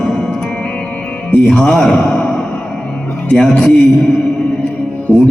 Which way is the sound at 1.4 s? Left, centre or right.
Centre.